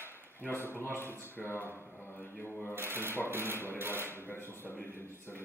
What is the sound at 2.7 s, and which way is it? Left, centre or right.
Speech, right.